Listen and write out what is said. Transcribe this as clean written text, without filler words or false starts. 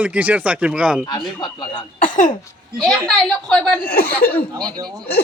কিসের সাকিব খান? আমি পাতলা খান। এক ডায়লগ কয়বার দিছি?